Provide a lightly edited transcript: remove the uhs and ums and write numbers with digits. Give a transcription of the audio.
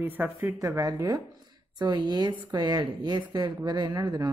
We substitute the value. So a squared, a squared பதிலாக என்ன எழுதணும்?